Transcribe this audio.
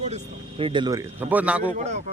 Free delivery. Suppose నాకు.